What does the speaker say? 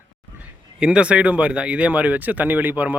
இந்த சைடும் மாதிரி தான், இதே மாதிரி வச்சு தண்ணி வெளியே போகிற மாதிரி.